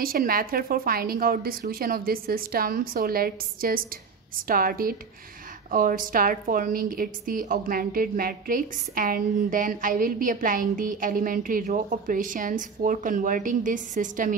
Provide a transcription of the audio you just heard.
Method for finding out the solution of this system. So let's just start it or start forming it's the augmented matrix, and then I will be applying the elementary row operations for converting this system.